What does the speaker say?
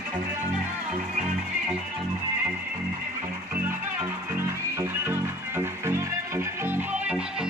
(no speech)